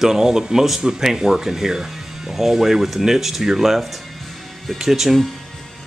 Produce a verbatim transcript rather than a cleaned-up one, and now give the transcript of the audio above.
Done all the most of the paint work in here. The hallway with the niche to your left, the kitchen.